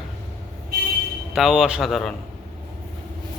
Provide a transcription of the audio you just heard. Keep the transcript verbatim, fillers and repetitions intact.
তাও অসাধারণ।